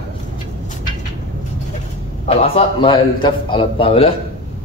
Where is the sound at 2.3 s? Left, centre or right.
Centre.